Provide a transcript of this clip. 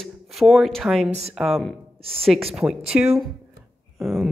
4 times 6.2.